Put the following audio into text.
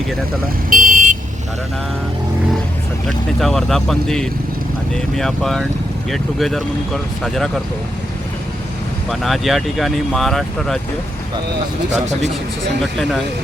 घेण्यात आला, कारण संघटनेचा वर्धापन दिन हा नेहमी आपण गेट टुगेदर म्हणून साजरा करतो, पण आज या ठिकाणी महाराष्ट्र राज्य प्राथमिक शिक्षक संघटनेनं.